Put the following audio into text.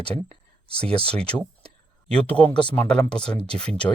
CS Sreeju, youth Congress മണ്ഡലം president Jifin Joy.